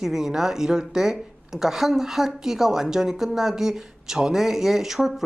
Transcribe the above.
Thanksgiving이나 이럴 때, 그러니까 한 학기가 완전히 끝나기 전에의 short.